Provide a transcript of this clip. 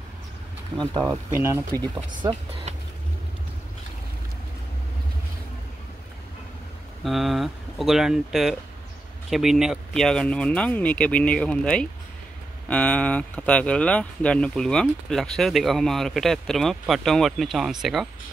මම තවත් පෙන්වන්න පිටිපස්සත්. ඔයගොල්ලන්ට කැබින් එකක් තියාගන්න ඕන නම් මේ කැබින් එක හොඳයි. කතා කරලා ගන්න පුළුවන්. ලක්ෂ දෙකහමාරකට ඇත්තටම පට්ටම වටින chance එකක්.